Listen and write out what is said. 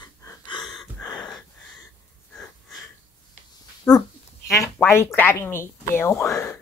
Why are you grabbing me, Bill?